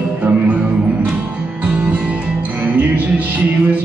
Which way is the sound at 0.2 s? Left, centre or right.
Right.